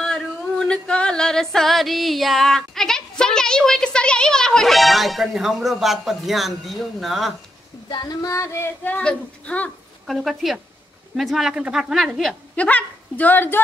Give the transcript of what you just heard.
Maroon colour सरिया। आगे सरिया ई होय कि सरिया ई वाला होय? माय कनी हमरो बात पर ध्यान दियो ना। जान मारे जान। हां कहलो कथी मेजबान लखन के भात बना देबियो। ये भात जोर जोर।